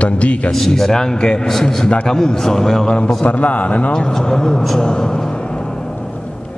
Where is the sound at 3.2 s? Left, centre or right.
Left.